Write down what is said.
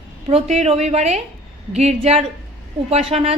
প্রতি রবিবারে গির্জার উপাসনা।